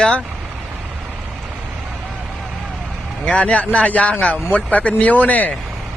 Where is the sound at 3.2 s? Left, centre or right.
Left.